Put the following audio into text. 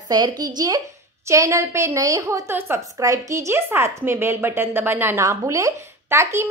Share कीजिए। Channel पे नए हो तो सब्सक्राइब कीजिए, साथ में बेल बटन दबाना ना भूले ताकि।